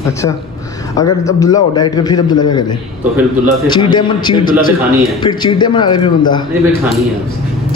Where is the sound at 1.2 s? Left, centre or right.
Centre.